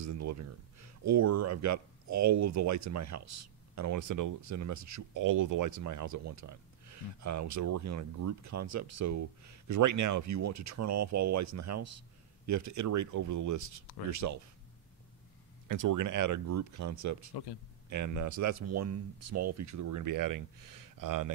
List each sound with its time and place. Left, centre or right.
0.0 s speech: right
15.7 s speech: right
17.3 s a man's voice: left
17.8 s speech: right